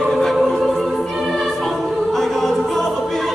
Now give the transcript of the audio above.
I got to rob a bit.